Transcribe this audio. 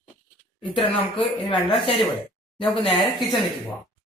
ഇത്ര നമുക്ക് ഇനി വേണ്ട ചേരുവകൾ. നമുക്ക് നേരെ കിച്ചണിലേക്ക് പോവാം.